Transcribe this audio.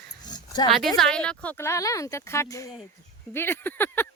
आधीच आईला खोकला आला आणि त्यात खाट बिल.